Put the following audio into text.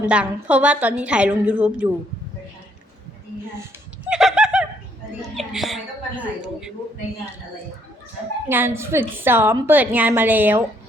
ดัง เพราะว่าตอนนี้ถ่ายลง YouTube อยู่ นะคะสวัสดีค่ะ สวัสดีค่ะทำไมต้องมาถ่ายลงยูทูบในงานอะไร งานฝึกซ้อมเปิดงานมาแล้ว